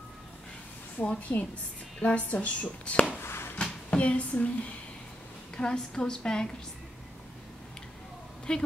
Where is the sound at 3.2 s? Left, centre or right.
Left.